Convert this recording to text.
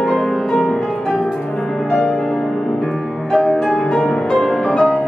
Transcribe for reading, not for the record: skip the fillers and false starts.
(no speech)